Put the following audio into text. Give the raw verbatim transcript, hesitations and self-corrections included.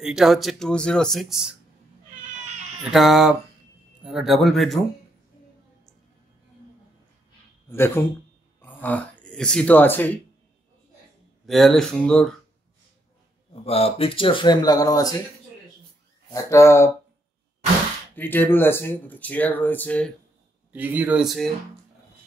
এইটা হচ্ছে two zero six, এটা একটা ডাবল বেডরুম। দেখুন, এসি তো আছেই, দেয়ালে সুন্দর বা পিকচার ফ্রেম লাগানো আছে, একটা টি টেবিল আছে, দুটো চেয়ার রয়েছে, টিভি রয়েছে।